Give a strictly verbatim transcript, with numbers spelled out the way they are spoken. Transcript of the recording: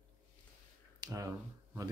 מדהים.